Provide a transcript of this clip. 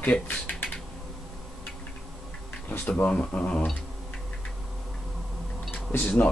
Rocket. Cluster bomb. Oh. This is not